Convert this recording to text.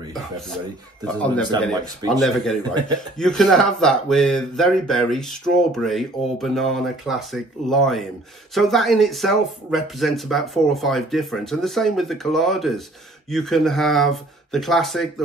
For everybody that doesn't understand Mike's speech. I'll never get it right. You can have that with very berry, strawberry, or banana classic lime. So that in itself represents about 4 or 5 different. And the same with the coladas. You can have the classic, the